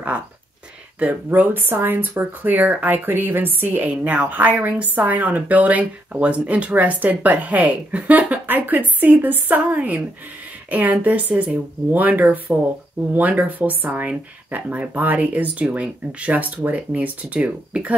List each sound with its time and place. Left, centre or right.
0.9 s a woman's voice: right